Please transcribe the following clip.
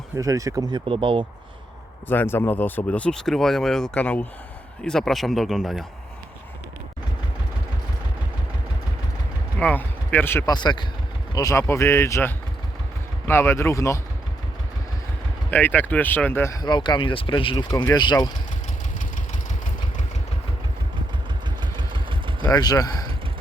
Jeżeli się komuś nie podobało, zachęcam nowe osoby do subskrybowania mojego kanału i zapraszam do oglądania. No, pierwszy pasek, można powiedzieć, że nawet równo. Ja i tak tu jeszcze będę wałkami ze sprężynówką wjeżdżał. Także